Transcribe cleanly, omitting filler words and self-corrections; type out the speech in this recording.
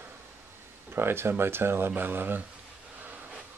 Probably 10 by 10, 11 by 11.